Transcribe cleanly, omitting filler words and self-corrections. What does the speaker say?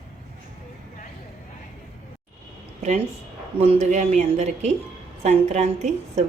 Friends, ముందుగా మీ అందరికీ సంక్రాంతి.